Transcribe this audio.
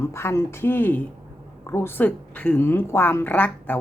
มพันธ์ที่ รู้สึกถึงความรักแต่